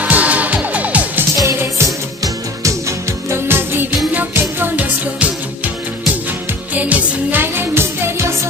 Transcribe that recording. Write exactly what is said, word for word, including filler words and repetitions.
Eres lo más divino que conozco. Tienes un aire misterioso.